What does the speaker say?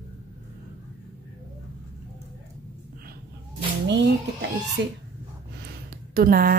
Nah, ini kita isi tuna.